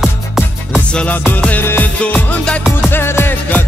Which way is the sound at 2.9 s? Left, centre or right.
Left.